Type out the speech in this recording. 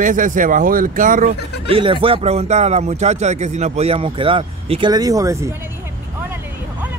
Veces se bajó del carro y le fue a preguntar a la muchacha de que si nos podíamos quedar. ¿Y qué le dijo, Bessy? Yo le dije, hola, le dije, hola.